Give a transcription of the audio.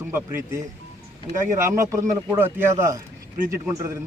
ತುಂಬ ಪ್ರೀತಿ. ಹಾಗಾಗಿ ರಾಮನಾಥಪುರದ ಮೇಲೆ ಕೂಡ ಅತಿಯಾದ ಪ್ರೀತಿ ಇಟ್ಕೊಂಡಿರೋದ್ರಿಂದ.